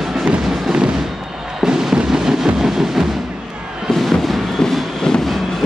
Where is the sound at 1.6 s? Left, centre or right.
Centre.